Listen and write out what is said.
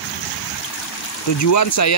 Tujuan saya